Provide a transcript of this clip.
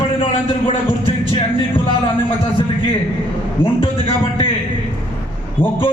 వాళ్ళందరూ కూడా గుర్తించి అన్ని కులాలు అన్ని మతస్థులకి ఉంటుంది కాబట్టి ఒక్కో.